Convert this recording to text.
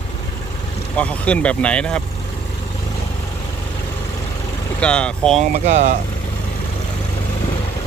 ว่าเขาขึ้นแบบไหนนะครับ ก็คลองมันก็